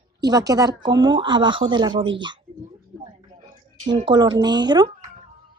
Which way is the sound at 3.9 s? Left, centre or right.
Centre.